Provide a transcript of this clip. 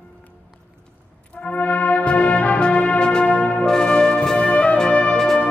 (no speech)